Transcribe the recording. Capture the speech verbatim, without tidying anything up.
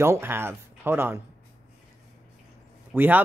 Don't have. Hold on. We have.